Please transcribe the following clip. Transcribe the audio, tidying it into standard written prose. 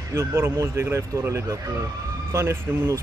И отбора може да играе втора лига. Ако това нещо не му не.